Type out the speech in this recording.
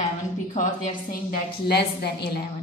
11 because they are saying that less than 11.